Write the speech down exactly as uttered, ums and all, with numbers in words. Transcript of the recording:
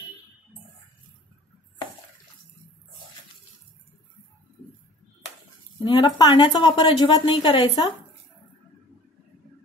आणि ह्याला पाण्याचा वापर अजिबात नाही करायचा.